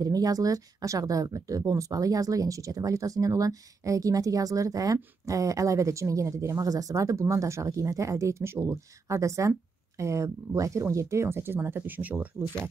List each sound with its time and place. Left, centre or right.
0.0 s speech: right